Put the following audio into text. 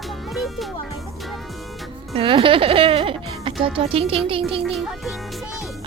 ไม่ได้จั่วไงก็ เอออ่ะจั่วจั่วทิ้งทิ้งทิ้งทิ้งทิ้ง เอาทิ้งสิ